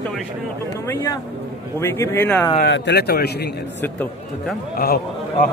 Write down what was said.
26 و800 وبيجيب هنا 23000. 6 كام؟ اهو.